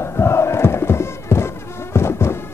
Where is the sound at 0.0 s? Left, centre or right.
Left.